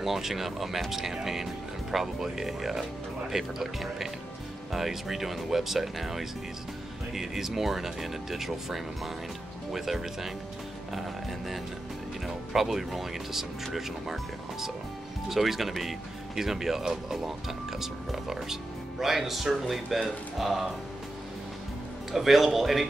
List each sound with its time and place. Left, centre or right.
0.0 s speech: centre
22.1 s speech: centre